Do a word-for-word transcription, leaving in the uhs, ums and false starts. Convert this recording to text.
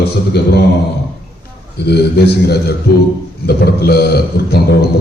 வருஷத்துக்கு அப்புறம் இது தேசிங் ராஜா டூ இந்த படத்தில் ஒர்க் பண்ணுறோம். ரொம்ப.